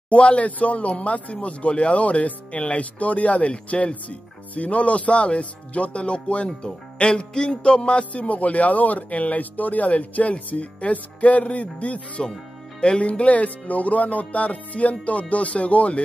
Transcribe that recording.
¿Cuáles son los máximos goleadores en la historia del Chelsea? Si no lo sabes, yo te lo cuento. El quinto máximo goleador en la historia del Chelsea es Kerry Dixon. El inglés logró anotar 112 goles.